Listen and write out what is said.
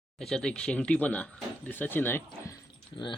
त्याच्यात एक शेंगटी पण हा, दिसाची नाही.